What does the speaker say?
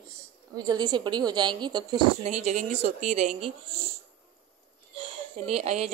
अभी जल्दी से बड़ी हो जाएंगी तो फिर नहीं जगेंगी, सोती ही रहेंगी। चलिए आइए।